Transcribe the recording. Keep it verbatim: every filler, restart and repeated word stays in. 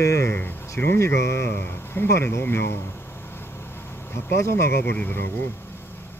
지렁이가 통발에 넣으면 다 빠져나가 버리더라고.